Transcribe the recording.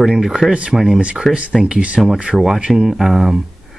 According to Chris, my name is Chris. Thank you so much for watching.